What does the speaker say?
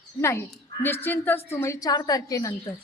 नाही, निश्चिंतच तुम्ही 4 तारखेनंतर.